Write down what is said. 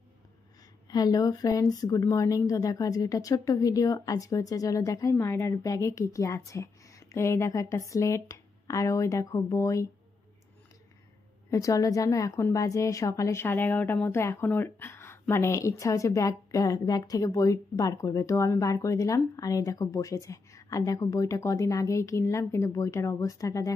Hello friends, good morning. তো দেখো আজকে একটা ছোট্ট ভিডিও। আজকে হচ্ছে চলো দেখাই মায়রার ব্যাগে কী কী আছে। তো এই দেখো একটা স্লেট, আর ওই দেখো বই। তো চলো জানো এখন বাজে সকালে 11:30 মতো। এখন ওর মানে ইচ্ছা হয়েছে ব্যাগ থেকে বই বার করবে, তো আমি বার করে দিলাম। আর এই দেখো বসেছে। আর দেখো বইটা কদিন আগেই কিনলাম, কিন্তু বইটার অবস্থাটা।